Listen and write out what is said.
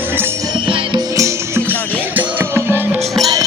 ಇಲ್ಲಿ ನೋಡಿ.